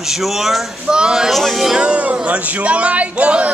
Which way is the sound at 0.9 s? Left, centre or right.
Centre.